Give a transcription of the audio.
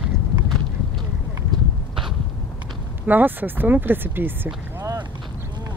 Nossa, estou no precipício.